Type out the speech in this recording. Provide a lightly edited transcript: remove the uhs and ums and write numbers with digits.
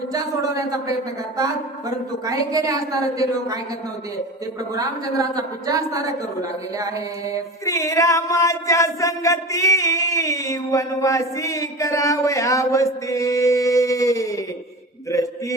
पिच्छा सोडवण्याचा प्रयत्न करतात, परंतु काही केले असणारे ते लोक ऐकत नव्हते. ते प्रभू रामचंद्राचा पिच्छा असणारा करू लागलेले आहेत. श्रीरामाच्या संगती वनवासी करावया वस्ती दृष्टी.